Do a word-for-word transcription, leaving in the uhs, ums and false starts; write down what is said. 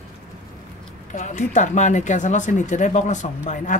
ที่ตัดมาในแกนสล็อตเซนิตจะได้บล็อกละสองใบนะ